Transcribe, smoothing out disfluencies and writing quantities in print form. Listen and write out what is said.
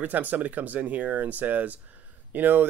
Every time somebody comes in here and says, you know,